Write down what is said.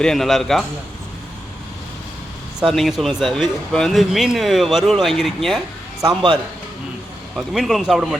பிரியாணி நல்லா இருக்கா சார்? நீங்கள் சொல்லுங்கள் சார். இப்போ வந்து மீன் வறுவல் வாங்கியிருக்கீங்க, சாம்பார். ஓகே. மீன் குழம்பு சாப்பிட மாட்டீங்க?